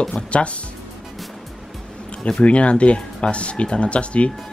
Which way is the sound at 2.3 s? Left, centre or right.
Left.